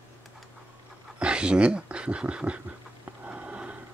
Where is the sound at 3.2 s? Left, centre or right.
Right.